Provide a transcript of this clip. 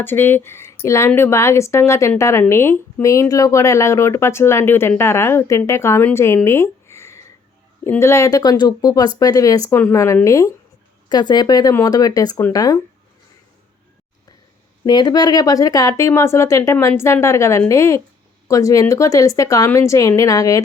పచ్చడి ఇలాంటివి బాగా ఇష్టంగా తింటారండి. మీ ఇంట్లో కూడా ఇలాగ రోటి పచ్చడి లాంటివి తింటారా? తింటే కామెంట్ చేయండి. ఇందులో అయితే కొంచెం ఉప్పు పసుపు అయితే వేసుకుంటున్నానండి. కాసేపు అయితే మూత పెట్టేసుకుంటా. నేతి బీరకాయ పచ్చడి కార్తీక మాసంలో తింటే మంచిది అంటారు కదండి. కొంచెం ఎందుకో తెలిస్తే కామెంట్ చేయండి. నాకైతే.